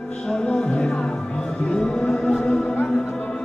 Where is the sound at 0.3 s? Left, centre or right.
Centre.